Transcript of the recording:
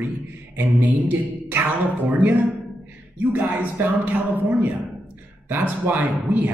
And named it California? You guys found California. That's why we